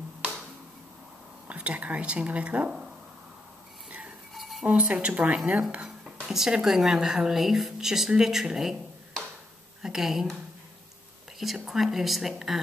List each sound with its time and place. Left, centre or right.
1.5 s speech: centre
4.3 s a sound: centre
4.6 s a woman's voice: centre